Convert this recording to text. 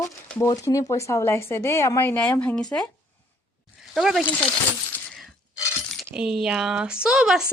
বহুতখিনি পইচা ওলাইছে দেই। আমাৰ ইনায়ে ভাঙিছে। ৰ'বা, এইখিনি চাইড। এয়া চব আছে।